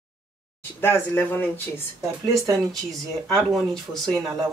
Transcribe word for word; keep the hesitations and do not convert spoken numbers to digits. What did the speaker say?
That's eleven inches. I place ten inches here, add one inch for sewing allowance.